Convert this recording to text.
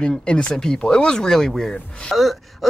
Innocent people. It was really weird. Other